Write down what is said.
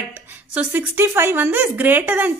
So 65 வந்து is greater than.